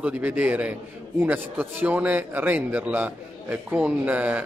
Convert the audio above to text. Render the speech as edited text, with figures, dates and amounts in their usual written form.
Di vedere una situazione, renderla con